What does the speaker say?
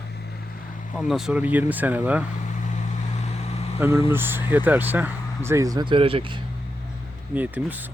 Ondan sonra bir 20 sene daha ömrümüz yeterse bize hizmet verecek. Niyetimiz.